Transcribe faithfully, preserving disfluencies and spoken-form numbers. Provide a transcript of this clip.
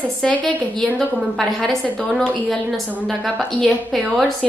Se seque, queriendo como emparejar ese tono y darle una segunda capa, y es peor.